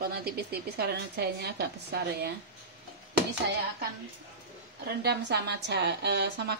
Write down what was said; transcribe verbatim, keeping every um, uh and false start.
Potong tipis-tipis karena jahenya agak besar ya. Ini saya akan rendam sama jahe, eh, sama.